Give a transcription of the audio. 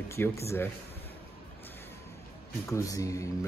Que eu quiser. Inclusive,